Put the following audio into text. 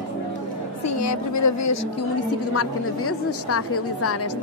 Sim, é a primeira vez que o município de Marco Canaveses está a realizar esta